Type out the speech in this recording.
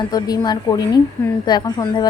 তো ডিম আর করিনি। তো এখন সন্ধ্যাবেলা।